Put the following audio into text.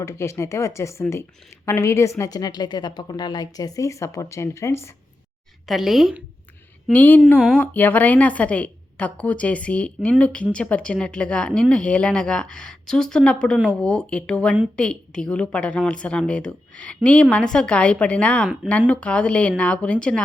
Notification అయితే వచ్చేస్తుంది. మన వీడియోస్ నచ్చినట్లయితే తప్పకుండా లైక్ చేసి సపోర్ట్ చేయండి ఫ్రెండ్స్. తల్లి, నిన్ను ఎవరైనా సరే తక్కువ చేసి నిన్ను కించపరిచినట్లుగా, నిన్ను హేళనగా చూస్తున్నప్పుడు నువ్వు ఎటువంటి దిగులు పడనవసరం లేదు. నీ మనసు గాయపడినా నన్ను కాదులే, నా గురించి.